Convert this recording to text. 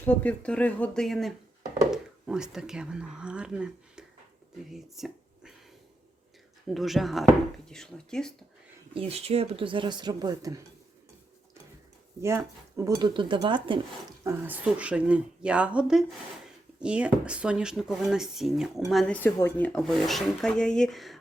Пройшло 1,5 години. Ось таке воно гарне. Дивіться, дуже гарно підійшло тісто. І що я буду зараз робити? Я буду додавати сушені ягоди і соняшникове насіння. У мене сьогодні вишенька, я її